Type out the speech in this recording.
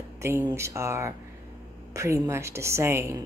Things are pretty much the same.